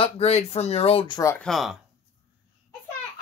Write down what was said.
Upgrade from your old truck, huh? It's got